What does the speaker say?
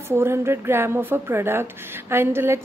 400 gram of a product, and let